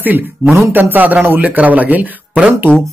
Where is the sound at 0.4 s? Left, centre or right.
Right.